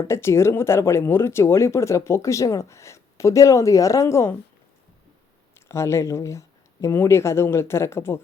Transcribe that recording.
உடைச்சி இரும்பு தரப்பலை முறிச்சு ஒளிப்படுத்துகிற பொக்கிஷங்களும் புதையல் வந்து இறங்கும். அல்லேலூயா. நீ மூடிய கதவு உங்களுக்கு திறக்க போக.